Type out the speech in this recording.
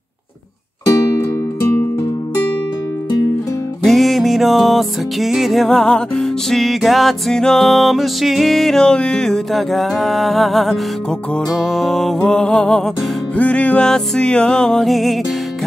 耳の先では4月の虫の歌が心を震わすように。